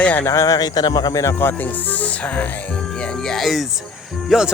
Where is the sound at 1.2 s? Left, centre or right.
Left.